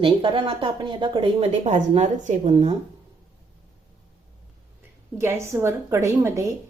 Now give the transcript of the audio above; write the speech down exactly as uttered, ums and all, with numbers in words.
नाही, कारण आता आपण याला कढईमध्ये भाजणारच आहे पुन्हा. गॅसवर कढईमध्ये.